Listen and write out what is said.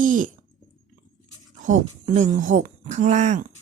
ที่ 616 ข้างล่าง